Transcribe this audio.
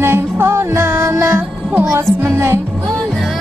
Name? Oh na na, what's my name?